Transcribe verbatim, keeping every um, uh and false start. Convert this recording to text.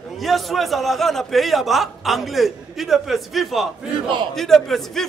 Yesu ezalaka na pays ya ba anglais. U D P S viva! U D P S viva!